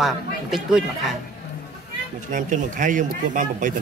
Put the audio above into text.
បន្តិចតួចមួយខែ មួយឆ្នាំចិនមួយខែយើងប្រកួតបាន8។